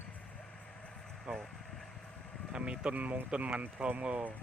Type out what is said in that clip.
ก็ ถ้ามีต้นมงต้นมันพร้อมก็